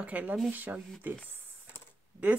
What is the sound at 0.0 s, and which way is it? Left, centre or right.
Speech, right.